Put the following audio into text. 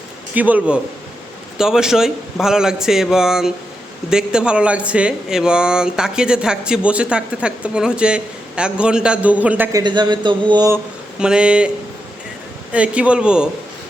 কি বলবো, তো অবশ্যই ভালো লাগছে এবং দেখতে ভালো লাগছে এবং তাকিয়ে যে থাকছি, বসে থাকতে থাকতে মনে হচ্ছে 1 ঘন্টা 2 ঘন্টা কেটে যাবে, তবুও মানে কি বলবো।